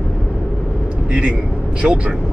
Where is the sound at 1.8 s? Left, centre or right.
Centre.